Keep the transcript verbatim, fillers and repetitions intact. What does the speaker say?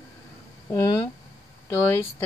Um, dois,